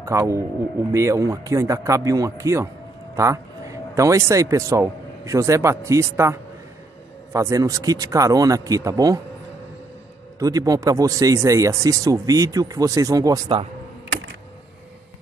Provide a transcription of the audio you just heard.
O 61 aqui, ó, ainda cabe um aqui, ó, tá? Então é isso aí, pessoal. José Batista fazendo uns kit carona aqui, tá bom? Tudo de bom pra vocês aí. Assista o vídeo que vocês vão gostar.